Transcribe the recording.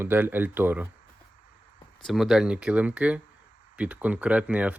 Модель El Toro. Це модельні килимки під конкретний.